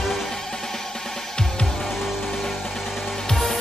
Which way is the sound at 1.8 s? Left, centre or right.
Centre.